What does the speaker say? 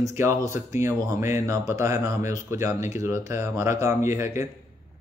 क्या हो सकती हैं वो हमें ना पता है, ना हमें उसको जानने की ज़रूरत है। हमारा काम ये है कि।